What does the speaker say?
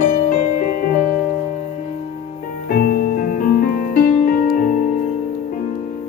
(no speech)